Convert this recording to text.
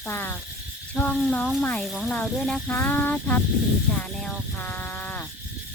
ฝากช่องน้องใหม่ของเราด้วยนะคะ ทับทิมชาแนลค่ะ